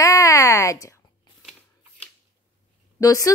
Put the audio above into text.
Red. Dosu.